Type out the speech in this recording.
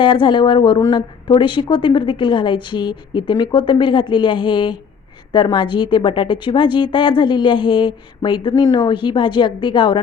तयार झाल्यावर वरून थोडीशी कोथिंबीर देखील घालायची. इथे मी कोथिंबीर घातलेली आहे. तर माझी इथे बटाट्याची भाजी तयार झालेली आहे. मैत्रिणींनो, ही भाजी अगदी गावरान.